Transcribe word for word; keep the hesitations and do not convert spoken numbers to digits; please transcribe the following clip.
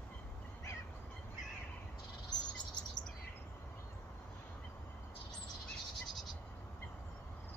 (no speech)